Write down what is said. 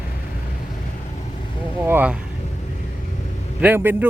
โอ้ เริ่มเป็นรู